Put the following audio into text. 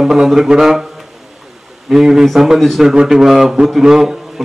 మెంబర్లందరూ కూడా మీ సంబంధించినటువంటి బూత్లో.